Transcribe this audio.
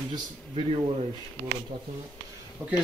Just video what I'm talking about. Okay.